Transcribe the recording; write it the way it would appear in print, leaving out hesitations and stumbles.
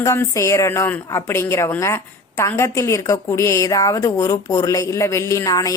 சேரணும் அப்படிங்கிறவங்க தங்கத்தில் இருக்கக்கூடிய ஏதாவது ஒரு பொருளை, இல்லை வெள்ளி நாணயம்.